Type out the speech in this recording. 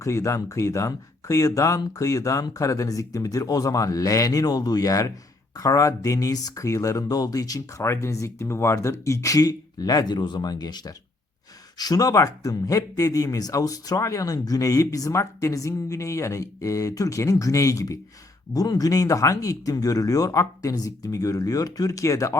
Kıyıdan, kıyıdan, kıyıdan, kıyıdan Karadeniz iklimidir. O zaman L'nin olduğu yer Karadeniz kıyılarında olduğu için Karadeniz iklimi vardır. 2 L'dir o zaman gençler. Şuna baktım, hep dediğimiz Avustralya'nın güneyi bizim Akdeniz'in güneyi, yani Türkiye'nin güneyi gibi. Bunun güneyinde hangi iklim görülüyor? Akdeniz iklimi görülüyor. Türkiye'de